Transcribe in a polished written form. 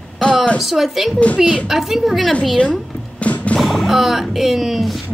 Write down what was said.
So I think we're gonna beat him in